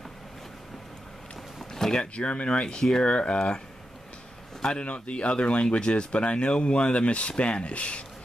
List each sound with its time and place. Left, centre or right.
2.1 s speech: left
4.8 s speech: left